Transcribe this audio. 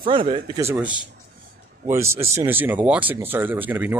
Front of it because it was as soon as, you know, the walk signal started, there was going to be